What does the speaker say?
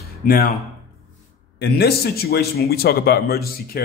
Now, in this situation, when we talk about emergency care,